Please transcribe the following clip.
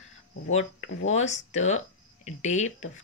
What was the depth of